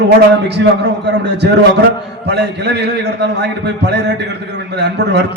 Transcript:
ஓடாத மிக்சி வாங்குறோம், உட்கார முடியாத சேர் வாங்குறோம், பழைய கிழவி கிழவி கிடந்தாலும் வாங்கிட்டு போய் பழைய ரேட்டுக்கு எடுத்துக்கிறோம் என்பதை அன்புடன்.